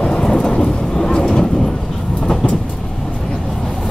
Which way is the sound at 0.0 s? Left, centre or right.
Left.